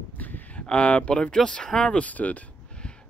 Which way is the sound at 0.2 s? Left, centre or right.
Left.